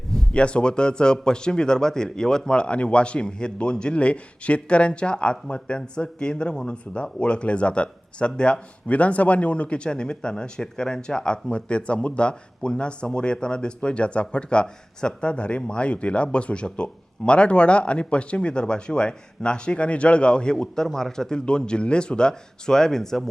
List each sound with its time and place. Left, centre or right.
0.3 s speech: left